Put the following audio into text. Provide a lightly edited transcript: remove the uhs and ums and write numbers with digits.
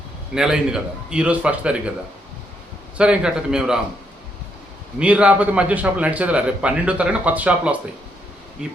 నెల అయింది కదా, ఈరోజు 1వ తారీఖు కదా. సరే ఇంకట్టయితే మేము రాము. మీరు రాకపోతే మద్యం షాపులు నడిచేదిలా. రేపు 12వ తారీఖున కొత్త షాపులు వస్తాయి. ఈ